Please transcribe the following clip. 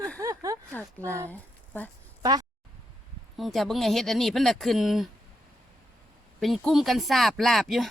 คักหลาย ไป ไป มึงจะเบิ่งไอ้เห็ดอันนี้เพิ่นน่ะขึ้น เป็นกลุ่มกันซาบลาบอยู่